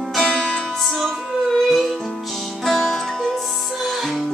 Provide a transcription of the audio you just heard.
So reach inside.